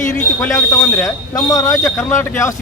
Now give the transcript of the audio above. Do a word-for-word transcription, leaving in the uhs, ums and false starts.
ಈ ರೀತಿ ಕೊಲೆ ಆಗ್ತಾವಂದ್ರೆ ನಮ್ಮ ರಾಜ್ಯ ಕರ್ನಾಟಕ ಯಾವ.